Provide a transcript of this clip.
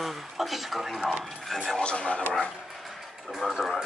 What is going on? Then there was a murderer. The murderer.